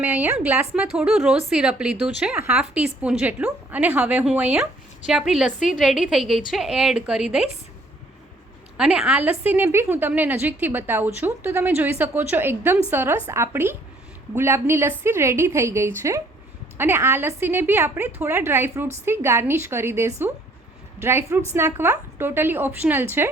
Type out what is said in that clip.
મેં અહીંયા ગ્લાસમાં થોડું રોઝ સિરપ લીધું છે, હાફ ટીસ્પૂન જેટલું. અને હવે હું અહીંયા જે આપણી લસ્સી રેડી થઈ ગઈ છે એ એડ કરી દઈશ. અને આ લસ્સીને બી હું તમને નજીકથી બતાવું છું, તો તમે જોઈ શકો છો, એકદમ સરસ આપણી ગુલાબની લસ્સી રેડી થઈ ગઈ છે. અને આ લસ્સીને બી આપણે થોડા ડ્રાયફ્રૂટ્સથી ગાર્નિશ કરી દઈશું. ડ્રાયફ્રૂટ્સ નાખવા ટોટલી ઓપ્શનલ છે.